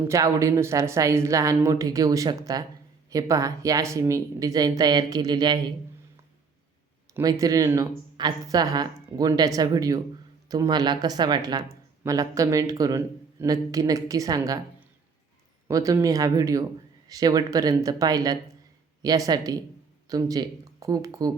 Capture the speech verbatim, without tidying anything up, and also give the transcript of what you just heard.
तुमच्या आवडीनुसार साईज लहान मोठी घेऊ शकता. हे पहा, ही अशी मी डिझाईन तयार केलेली आहे. मैत्रिणींनो, आजचा हा गोंड्याचा व्हिडिओ तुम्हाला कसा वाटला मला कमेंट करून नक्की नक्की सांगा व तुम्ही हा व्हिडिओ शेवटपर्यंत पाहिलात यासाठी तुमचे खूप खूप.